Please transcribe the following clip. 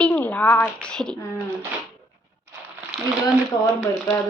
அப்படிங்களா? சரி. இது வந்து துவரம் பருப்பு, அது.